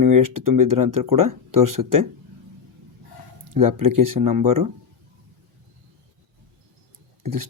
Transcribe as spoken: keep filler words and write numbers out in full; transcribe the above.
ನೀವು ಎಷ್ಟು ತುಂಬಿದ್ರ ಅಂತ ಕೂಡ ತೋರಿಸುತ್ತೆ. ಇದು ಅಪ್ಲಿಕೇಶನ್ ನಂಬರು. ಇದು.